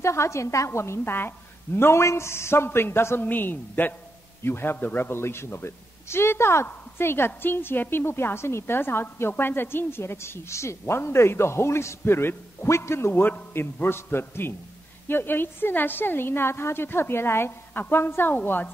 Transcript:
这好简单，我明白。 Knowing something doesn't mean that you have the revelation of it. 知道这个经节，并不表示你得着有关这经节的启示。 One day, the Holy Spirit quickened the word in verse 13. 有一次呢，圣灵呢，他就特别来光照我。